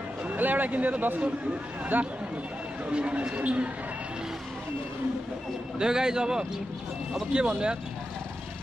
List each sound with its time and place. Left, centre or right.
0.3 s a man's voice: right
2.9 s speech: right
5.8 s a man's voice: centre